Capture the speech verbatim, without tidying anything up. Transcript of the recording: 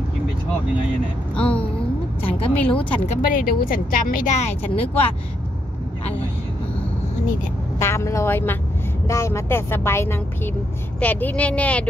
พิมพ์ไปชอบยังไงเนี่ย อ๋อฉันก็ไม่รู้ฉันก็ไม่ได้ดูฉันจำไม่ได้ฉันนึกว่า อะไรอ๋อนี่เนี่ยตามรอยมาได้มาแต่สบายนางพิมพ์แต่ที่แน่ๆ